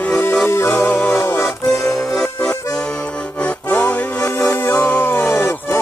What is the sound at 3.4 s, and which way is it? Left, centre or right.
Music, left.